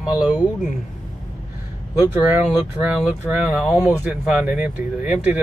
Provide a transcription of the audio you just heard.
My load and looked around, looked around, looked around. I almost didn't find it empty. The empty that